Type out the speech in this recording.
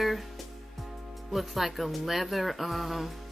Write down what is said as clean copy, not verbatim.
Looks like a leather.